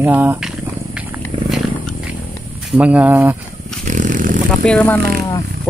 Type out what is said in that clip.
Mga makapirma na.